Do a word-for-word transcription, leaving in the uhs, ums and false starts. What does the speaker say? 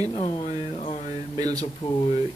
Ind og, øh, og øh, melde sig på.